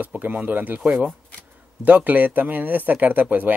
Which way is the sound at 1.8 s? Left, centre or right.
Right.